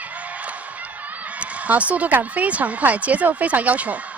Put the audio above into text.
好，速度感非常快，节奏非常要求。